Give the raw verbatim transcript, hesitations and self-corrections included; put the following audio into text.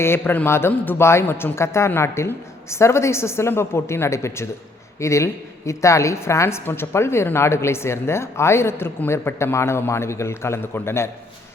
April மாதம் Dubai மற்றும் Qatar நாட்டில் சர்வதேச சிலம்ப போட்டி நடைபெற்றது. இதில் இத்தாலி, பிரான்ஸ் போன்ற பல்வேறு நாடுகளைச் சேர்ந்த ஆயிரத்திற்கும் மேற்பட்ட மாணவ மாணவிகள் கலந்து கொண்டனர்.